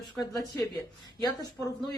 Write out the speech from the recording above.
Przykład dla Ciebie. Ja też porównuję.